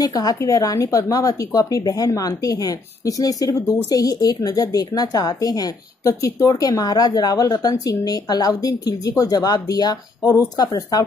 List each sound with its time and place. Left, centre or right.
0.0 s a woman's voice: left